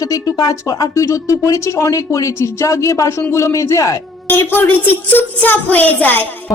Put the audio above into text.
সাথে একটু কাজ কর। আর তুই যতদূর পড়েছিস অনেক পড়েছিস, যা গিয়ে বাসনগুলো মেজে আয়। এরপর রিচি চুপচাপ হয়ে যায়।